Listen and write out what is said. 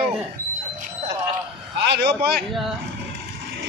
હા રહ્યો ભાઈ.